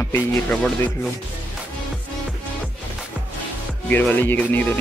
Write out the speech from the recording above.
पे ये रबड़ देख लो, गियर वाले ये कितनी दे रहे।